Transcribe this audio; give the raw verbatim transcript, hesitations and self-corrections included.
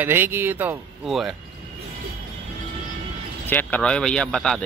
कि ये तो वो है। चेक कर रहा है भैया, बता दे।